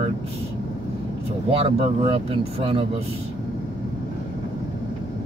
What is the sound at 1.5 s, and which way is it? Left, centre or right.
Speech, right.